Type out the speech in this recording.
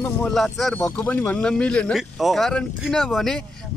म लाचार भएको पनि भन्न मिलेन, कारण किनभने।